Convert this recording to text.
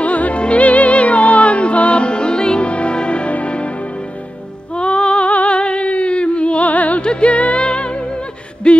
Put me on the blink. I'm wild again.